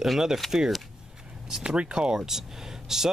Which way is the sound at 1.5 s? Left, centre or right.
Right.